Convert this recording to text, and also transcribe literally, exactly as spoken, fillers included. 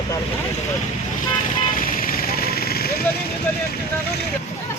ನಿಲ್ಲಲಿ ನಿಲ್ಲಲಿ ಅಂತೀನಿ ನಾನು. ನೀವು.